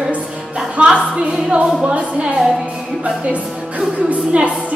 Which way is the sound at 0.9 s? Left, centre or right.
Right.